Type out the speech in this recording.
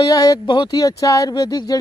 यह एक बहुत ही अच्छा आयुर्वेदिक जड़ी।